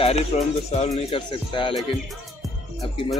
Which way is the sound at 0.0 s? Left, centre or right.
Left.